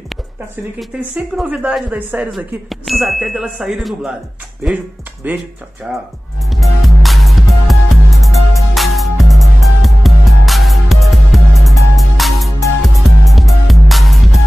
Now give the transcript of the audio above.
Aperta o sininho que a gente tem sempre novidade das séries aqui, antes até delas saírem dubladas. Beijo, beijo, tchau, tchau.